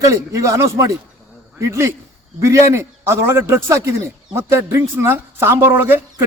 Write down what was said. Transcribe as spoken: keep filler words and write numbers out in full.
ಕೇಳಿ, ಈಗ ಅನೌನ್ಸ್ ಮಾಡಿ. ಇಡ್ಲಿ, ಬಿರಿಯಾನಿ, ಅದ್ರೊಳಗೆ ಡ್ರಗ್ಸ್ ಹಾಕಿದ್ದೀನಿ, ಮತ್ತೆ ಡ್ರಿಂಕ್ಸ್ನ ಸಾಂಬಾರೊಳಗೆ.